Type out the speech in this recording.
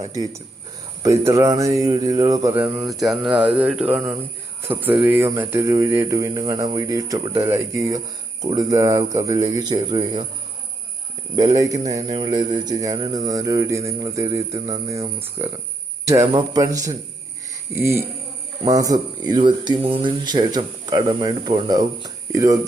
മാറ്റിവെച്ചത്. അപ്പോൾ ഇത്രയാണ് ഈ വീഡിയോയിലൂടെ പറയാനുള്ള. ചാനൽ ആദ്യമായിട്ട് കാണുകയാണെങ്കിൽ സബ്സ്ക്രൈബ് ചെയ്യുക. മറ്റൊരു വീഡിയോ ആയിട്ട് വീണ്ടും കാണാം. വീഡിയോ ഇഷ്ടപ്പെട്ടാൽ ലൈക്ക് ചെയ്യുക, കൂടുതൽ ആൾക്കാരിലേക്ക് ഷെയർ ചെയ്യുക. Bell icon enable ചെയ്ത് വെച്ച് ഞാനിടുന്ന ഓരോ വീഡിയോ നിങ്ങളെ തേടിയെത്തും. നന്ദി, നമസ്കാരം. ക്ഷേമ പെൻഷൻ ഈ മാസം 23-ന് ശേഷം കടമെടുപ്പുണ്ടാവും.